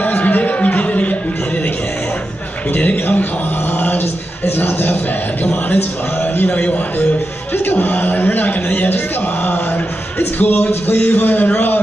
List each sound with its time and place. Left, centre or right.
0.0 s a sound: left
2.7 s a man's voice: left
4.5 s a man's voice: left
10.1 s music: left
11.0 s a man's voice: left